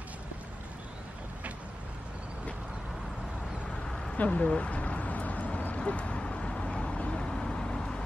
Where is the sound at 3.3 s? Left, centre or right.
Centre.